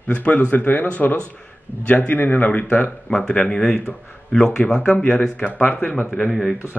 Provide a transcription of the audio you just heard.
Después, los Deltadinosaurus ya tienen ahorita material inédito. Lo que va a cambiar es que aparte del material inédito, o sea,